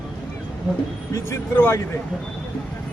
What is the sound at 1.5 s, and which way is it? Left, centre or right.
Speech, left.